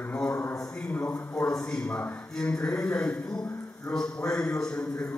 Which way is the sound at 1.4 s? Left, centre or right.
Centre.